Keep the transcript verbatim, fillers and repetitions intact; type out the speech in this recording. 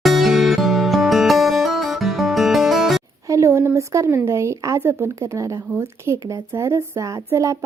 Hello, नमस्कार मंडळी, आज आपण करणार आहोत खेकड्याचा रस्सा. चला.